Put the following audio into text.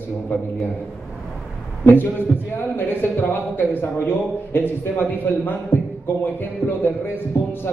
Familiar. Mención especial merece el trabajo que desarrolló el sistema DIF El Mante como ejemplo de responsabilidad.